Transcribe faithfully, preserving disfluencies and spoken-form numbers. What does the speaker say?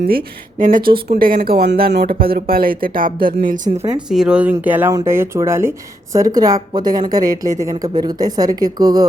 నిన్న చూసుకుంటే కనుక వంద నూట పది రూపాయలు అయితే టాప్ ధర నిలిచింది ఫ్రెండ్స్. ఈ రోజు ఇంకెలా ఉంటాయో చూడాలి. సరుకు రాకపోతే కనుక రేట్లు అయితే కనుక పెరుగుతాయి. సరుకు ఎక్కువగా.